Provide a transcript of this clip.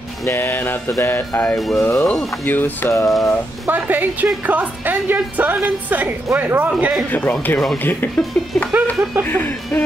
Then after that, I will use By paying 3 cost and your turn in second. Wait, wrong game. Wrong game, wrong game.